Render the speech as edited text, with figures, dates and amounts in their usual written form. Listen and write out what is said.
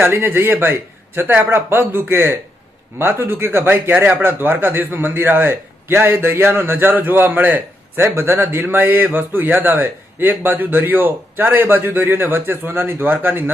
હાલીને જઈએ ભાઈ, છતાંય આપણા પગ દુખે, માથું દુખે કે ભાઈ ક્યારે આપણા દ્વારકાધીશનું મંદિર આવે, ક્યાં એ દરિયાનો નજારો જોવા મળે. સાહેબ, બધાના દિલમાં એ વસ્તુ યાદ આવે. એક બાજુ દરિયો, ચારેય બાજુ દરિયો ને વચ્ચે સોનાની દ્વારકાની.